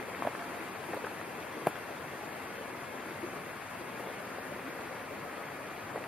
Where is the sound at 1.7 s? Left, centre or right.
Centre.